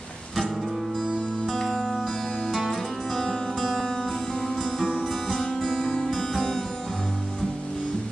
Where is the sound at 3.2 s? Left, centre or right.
Centre.